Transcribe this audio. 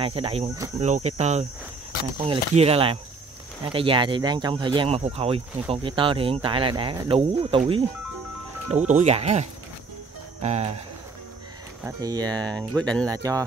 Sẽ đậy một lô cây tơ, có nghĩa là chia ra làm. Cây già thì đang trong thời gian mà phục hồi, thì còn cây tơ thì hiện tại là đã đủ tuổi gả rồi. Đó thì quyết định là cho.